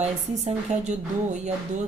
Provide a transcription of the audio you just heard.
ऐसी संख्या जो दो या दो।